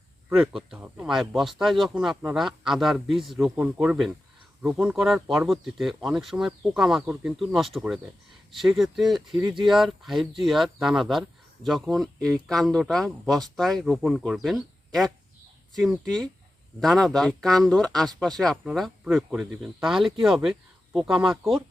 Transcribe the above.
প্রয়োগ করতে হবে। বস্তায় যখন আপনারা আদার বীজ রোপণ করবেন, রোপণ করার পরবর্তীতে অনেক সময় পোকামাকড় কিন্তু নষ্ট করে দেয়। সেক্ষেত্রে 3GR 5GR দানাদার যখন এই কান্দটা বস্তায় রোপণ করবেন, এক চিমটি দানাদার এই কান্দর আশপাশে আপনারা প্রয়োগ করে দিবেন, তাহলে কি হবে, পোকামাকড়।